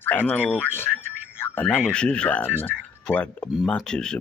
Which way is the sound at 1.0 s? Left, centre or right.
Left.